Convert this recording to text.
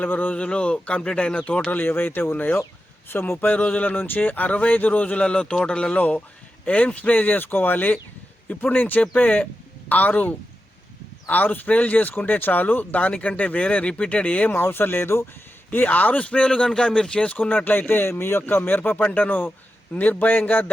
40 రోజులు కంప్లీట్ అయిన తోటలు ఏవైతే ఉన్నాయో, సో 30 రోజుల నుంచి 65 రోజులలో తోటలలో ఏం స్ప్రే చేసుకోవాలి? ఇప్పుడు నేను చెప్పే ఆరు స్ప్రేలు చేసుకుంటే చాలు, దానికంటే వేరే రిపీటెడ్ ఏం అవసరం లేదు. ఈ 6 స్ప్రేలు కనుక మీరు చేసుకున్నట్లయితే మీ యొక్క మిరప పంటను నిర్భయంగా.